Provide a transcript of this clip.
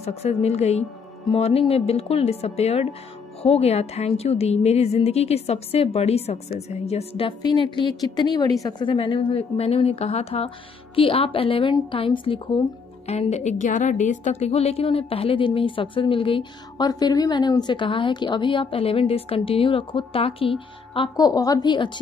Success मिल गई। Morning में बिल्कुल डिसअपेयर्ड हो गया। Thank you दी, मेरी ज़िंदगी की सबसे बड़ी सक्सेस है। यस डेफिनेटली ये कितनी बड़ी सक्सेस है। मैंने उन्हें कहा था कि आप 11 टाइम्स लिखो एंड 11 डेज़ तक लिखो, लेकिन उन्हें पहले दिन में ही सक्सेस मिल गई। और फिर भी मैंने उनसे कहा है कि अभी आप 11 डेज़ कंटिन्यू रखो ताकि आपको और भी अच्छी।